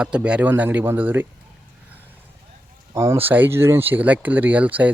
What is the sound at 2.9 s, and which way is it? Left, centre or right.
Speech, right.